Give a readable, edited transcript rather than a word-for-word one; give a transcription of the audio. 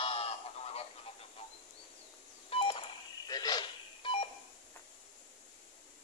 Fazer um negócio de manutenção. Beleza.